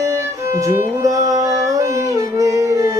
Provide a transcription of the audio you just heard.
জুড়াইলে।